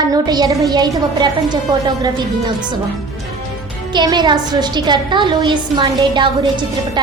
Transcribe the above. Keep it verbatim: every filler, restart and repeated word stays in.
నూట ఎనభై ఐదవ ప్రపంచ ఫోటోగ్రఫీ దినోత్సవం. కెమెరా సృష్టికర్త లూయిస్ మాండే డాగురే చిత్రపటాన్ని.